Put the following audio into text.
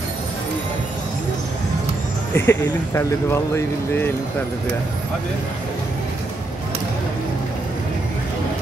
Elim terledi vallahi billahi elim terledi ya. Hadi.